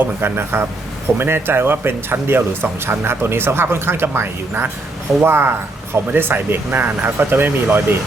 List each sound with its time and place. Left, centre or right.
0.2 s speech: right